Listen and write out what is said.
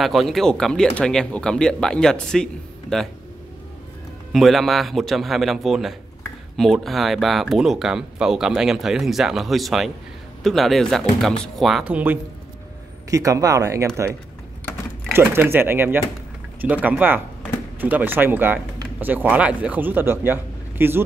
Có những cái ổ cắm điện cho anh em, ổ cắm điện bãi Nhật xịn đây, 15A 125V này, 1 2 3 4 ổ cắm. Và ổ cắm anh em thấy hình dạng nó hơi xoáy, tức là đây là dạng ổ cắm khóa thông minh. Khi cắm vào này anh em thấy chuẩn chân dẹt anh em nhé. Chúng ta cắm vào, chúng ta phải xoay một cái, nó sẽ khóa lại thì sẽ không rút ra được nhá. Khi rút